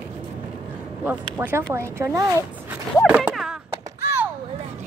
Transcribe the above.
Well, watch out for it, your nuts. Oh!